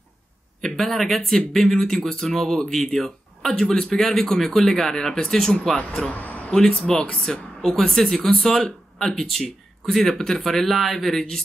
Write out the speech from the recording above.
E bella ragazzi e benvenuti in questo nuovo video. Oggi voglio spiegarvi come collegare la PlayStation 4 o l'Xbox o qualsiasi console al PC, così da poter fare live,